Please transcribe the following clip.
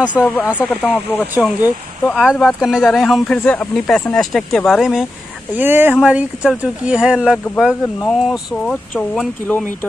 सब आशा करता हूँ आप लोग अच्छे होंगे। तो आज बात करने जा रहे हैं हम फिर से अपनी पैशन एसटेक के बारे में। ये हमारी चल चुकी है लगभग 954 किलोमीटर।